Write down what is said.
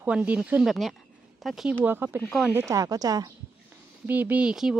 พรวนดินขึ้นแบบเนี้ย ถ้าขี้วัวเขาเป็นก้อนยายจ๋าก็จะ บี้บี้ขี้วัว